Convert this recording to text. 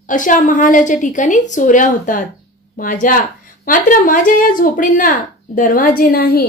अशा महालाच्या ठिकाणी चोऱ्या होतात. मात्र माझ्या या झोपडींना दरवाजे नाही.